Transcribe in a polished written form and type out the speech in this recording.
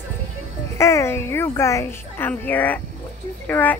Hey, you guys, I'm here at